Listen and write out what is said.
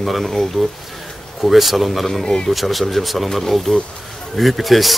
Olduğu, kuvvet salonlarının olduğu, çalışabileceğim salonların olduğu büyük bir tesis.